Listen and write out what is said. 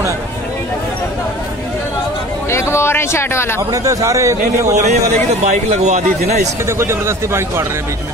एक वो orange shirt वाला। अपने तो सारे नहीं, ऑरेंज वाले की तो बाइक लगवा दी थी ना इसके। देखो जबरदस्ती बाइक पड़ रहे हैं बीच में।